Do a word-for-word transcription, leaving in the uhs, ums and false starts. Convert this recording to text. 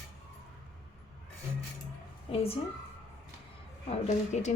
এই যে আলুটাকে কেটে।